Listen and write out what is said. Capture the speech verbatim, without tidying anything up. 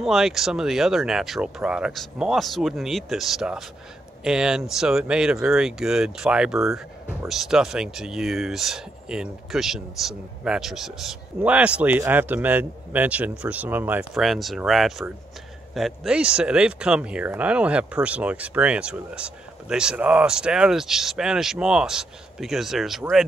Unlike some of the other natural products, moths wouldn't eat this stuff. And so it made a very good fiber or stuffing to use in cushions and mattresses. Lastly, I have to men- mention for some of my friends in Radford that they say they've come here, and I don't have personal experience with this, but they said, oh, stay out of Spanish moss because there's red